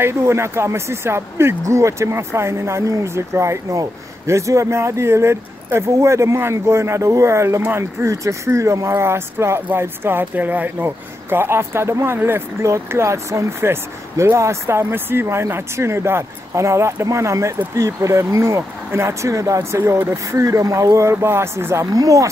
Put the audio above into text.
I do now, cause I see a big growth him a find in a music right now. You see what me I deal with? Everywhere the man going at the world, the man preach the freedom of Rass Clark Vybz Kartel right now. Cause after the man left Blood Clot Sumfest, the last time I see him in a Trinidad, and I let the man I met the people them know in a Trinidad say, yo, the freedom of World Boss is a must.